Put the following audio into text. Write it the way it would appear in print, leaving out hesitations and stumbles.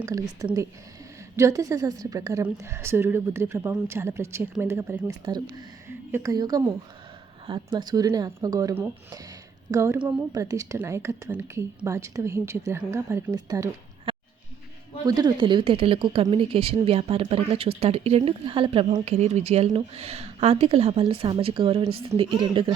కలిగిస్తుంది. జ్యోతిష శాస్త్రం ప్రకారం సూర్యుడు బుధుడి ప్రభావం చాలా ప్రత్యేకమైనదిగా పరిగణిస్తారు. ఈ యొక్క యోగము సూర్యుని ఆత్మగౌరవము, గౌరవము, ప్రతిష్ట, నాయకత్వానికి బాధ్యత వహించే గ్రహంగా పరిగణిస్తారు. బుధుడు తెలివితేటలకు, కమ్యూనికేషన్, వ్యాపార పరంగా చూస్తాడు. ఈ రెండు గ్రహాల ప్రభావం కెరీర్ విజయాలను, ఆర్థిక లాభాలను, సామాజిక గౌరవం ఇస్తుంది. ఈ రెండు